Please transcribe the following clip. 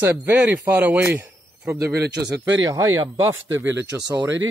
I'm very far away from the villages and very high above the villages already.